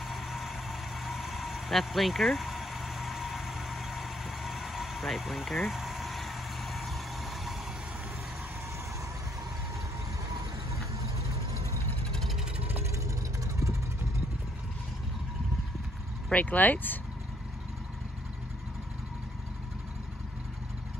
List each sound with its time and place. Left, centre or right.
0.0 s vehicle: centre
16.3 s speech: left